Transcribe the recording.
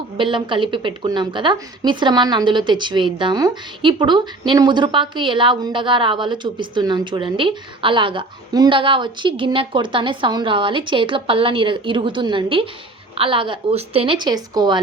బెల్లం కలిపి పెట్టుకున్నాం కదా, మిశ్రమాన్ని అందులో తెచ్చివేద్దాము. ఇప్పుడు నేను ముదురుపాకు ఎలా ఉండగా రావాలో చూపిస్తున్నాను చూడండి. అలాగా ఉండగా వచ్చి గిన్నె కొడతానే సౌండ్ రావాలి, చేతిలో పళ్ళని ఇరుగుతుందండి. అలాగా వస్తేనే చేసుకోవాలి.